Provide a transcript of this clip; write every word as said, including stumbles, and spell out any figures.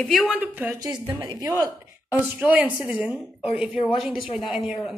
If you want to purchase them, if you're an Australian citizen, or if you're watching this right now and you're an